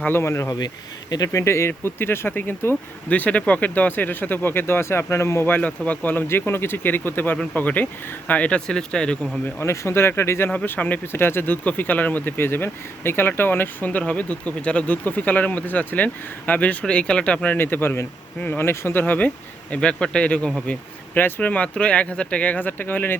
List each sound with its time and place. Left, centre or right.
0.1 s speech: left
3.1 s speech: left
5.5 s speech: left
9.6 s speech: left
10.7 s speech: left
19.7 s speech: centre
21.2 s speech: left